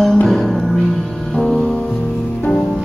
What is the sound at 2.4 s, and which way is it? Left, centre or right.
Music, left.